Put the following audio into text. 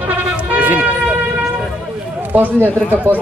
Izvini. Poslednja trka.